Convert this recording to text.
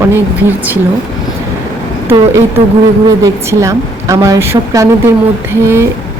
অনেক ভিড় ছিল। তো এই তো ঘুরে ঘুরে দেখছিলাম। আমার সব প্রাণীদের মধ্যে।